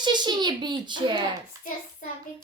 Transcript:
Się nie bijcie. Chcesz sobie.